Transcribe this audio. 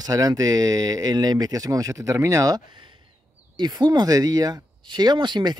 Adelante en la investigación cuando ya esté terminada. Y fuimos de día, llegamos a investigar.